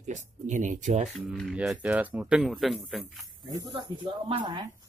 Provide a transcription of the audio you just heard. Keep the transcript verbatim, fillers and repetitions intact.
Ngene jos. Hmm, ya jos, mudeng mudeng mudeng. Nah, iku tuh dijual lemah lah.